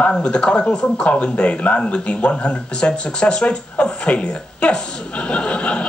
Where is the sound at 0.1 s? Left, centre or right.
Centre.